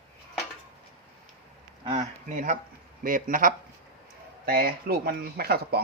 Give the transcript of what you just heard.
นี่นะครับเบบนะครับ แต่ลูกมันไม่เข้ากระป๋อง